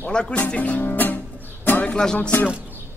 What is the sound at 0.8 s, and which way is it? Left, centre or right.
Speech, left.